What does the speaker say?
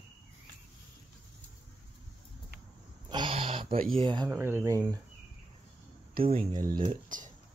But yeah, I haven't really been doing a lot.